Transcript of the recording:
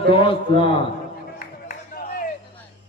10 run.